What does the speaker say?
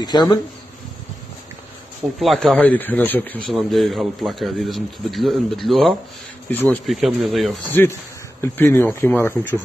كامل. والبلاكا هاي لك هنا، شوف كيفاش راهم دايرها البلاكا هذه، لازم نبدلوها. Les joints spi كامل يضيعوا في الزيت. ال pignon كيما راكم تشوفوا.